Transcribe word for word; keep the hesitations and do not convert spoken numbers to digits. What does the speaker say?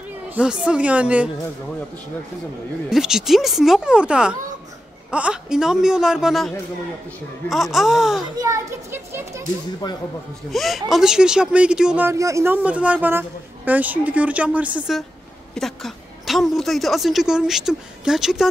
Nasıl yani? Annenin her zaman yaptığı şeyler kızım ya, yürü ya. Elif ciddi misin? Yok mu orada? Yok. Aa, inanmıyorlar bana. Annenin her zaman yaptığı şeyler. Yürü, yürü. Aa. Hadi ya git git git git. Biz gidip ayakkabı bakıyoruz kendimize. Alışveriş yapmaya gidiyorlar ya, inanmadılar bana. Ben şimdi göreceğim hırsızı. Bir dakika. Tam buradaydı, az önce görmüştüm. Gerçekten.